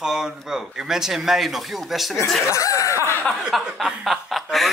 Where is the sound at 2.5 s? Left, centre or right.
Left.